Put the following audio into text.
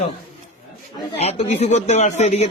এত কিছু করতে পারছে এদিকে।